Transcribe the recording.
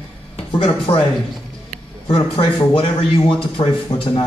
We're going to pray. We're going to pray for whatever you want to pray for tonight.